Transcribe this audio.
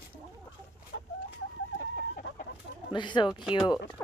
They're so cute.